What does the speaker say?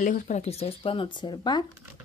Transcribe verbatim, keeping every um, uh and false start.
Lejos para que ustedes puedan observar.